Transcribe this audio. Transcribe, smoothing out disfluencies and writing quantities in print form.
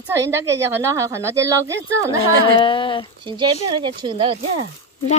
Sao hiện tại cái giờ nó chỉ lo cái sao nó xin chế biết nó chỉ trường đó chứ.